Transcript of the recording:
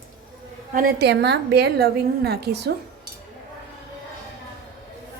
અને તેમાં 2 લવિંગ નાખીશું.